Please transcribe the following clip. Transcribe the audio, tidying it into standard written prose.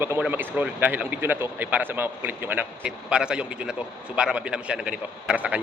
Huwag ka muna mag-scroll dahil ang video na to ay para sa mga kukulit yung anak. Para sa yung video na to, so para mabilhan mo siya ng ganito. Para sa kanya.